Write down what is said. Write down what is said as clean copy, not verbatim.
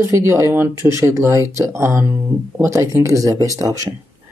This video I want to shed light on what I think is the best option.